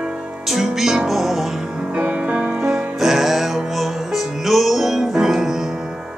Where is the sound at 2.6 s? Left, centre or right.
Centre.